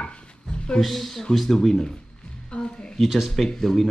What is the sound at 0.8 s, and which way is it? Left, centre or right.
Speech, centre.